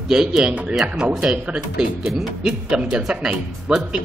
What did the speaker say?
Dễ dàng là cái mẫu xe có thể tùy chỉnh nhất trong danh sách này với cái.